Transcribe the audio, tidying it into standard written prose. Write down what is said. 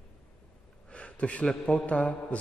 To ślepota.